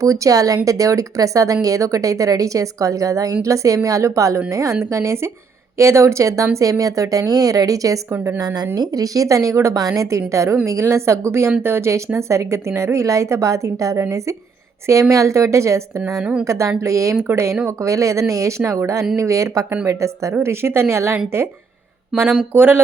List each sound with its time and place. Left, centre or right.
0.0 s a woman's voice: right
8.4 s a woman's voice: right
17.7 s a woman's voice: right
22.5 s speech: right